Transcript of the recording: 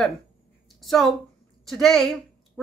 So today